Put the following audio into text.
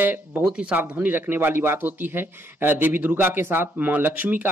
बहुत ही सावधानी रखने वाली बात होती है। देवी दुर्गा के साथ माँ लक्ष्मी का।